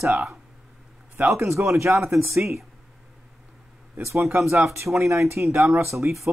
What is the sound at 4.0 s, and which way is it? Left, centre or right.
Speech, right.